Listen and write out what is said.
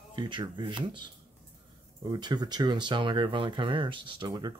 Future Visions. Ooh, 2 for 2 in the Salamangreat Violent Chimeras. Still a good